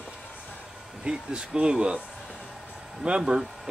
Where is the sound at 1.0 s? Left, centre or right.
Right.